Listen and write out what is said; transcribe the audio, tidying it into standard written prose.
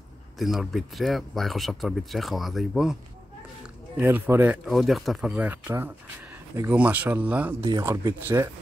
দিনর ভিতরে বা এক সপ্তাহর ভিতরে খাওয়া যাইব। এরপরে ও দেখতা পাররা একটা, এগু মাশাআল্লাহ দুই একর ভিতরে।